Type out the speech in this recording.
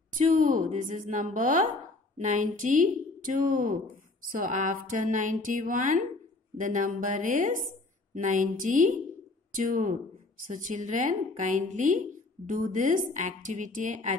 2. This is number 92. So after 91, the number is 92. So children, kindly do this activity at